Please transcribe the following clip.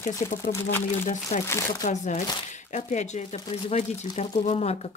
Сейчас я попробую вам ее достать и показать. Опять же, это производитель, торговая марка.